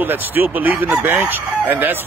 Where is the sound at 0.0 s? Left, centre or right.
Right.